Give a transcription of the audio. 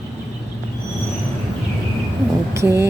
โอเค